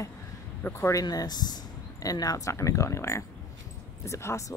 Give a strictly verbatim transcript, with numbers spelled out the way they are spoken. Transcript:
Recording this and now it's not gonna go anywhere? Is it possible?